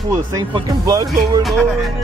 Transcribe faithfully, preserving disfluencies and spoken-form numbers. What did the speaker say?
The same fucking blocks over and over.